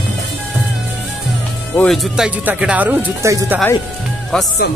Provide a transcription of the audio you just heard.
ओ जुत्तै जुत्ता केटाहरू, जुत्तै जुत्ता है कसम।